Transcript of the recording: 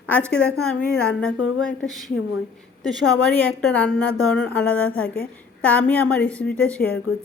আজকে দেখো আমি রান্না করব একটা সিমই। তো সবারই একটা রান্নার ধরন আলাদা থাকে, তা আমি আমার রেসিপিটা শেয়ার করছি।